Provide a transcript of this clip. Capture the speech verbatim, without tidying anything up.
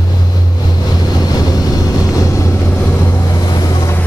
(no speech)